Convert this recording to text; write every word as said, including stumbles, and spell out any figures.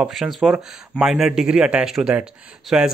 Options for minor degree attached to that. So as